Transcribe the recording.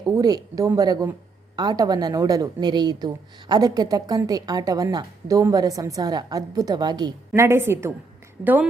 ಊರೇ ದೊಂಬರ ಆಟವನ್ನು ನೋಡಲು ನೆರೆಯಿತು. ಅದಕ್ಕೆ ತಕ್ಕಂತೆ ಆಟವನ್ನು ದೊಂಬರ ಸಂಸಾರ ಅದ್ಭುತವಾಗಿ ನಡೆಸಿತು.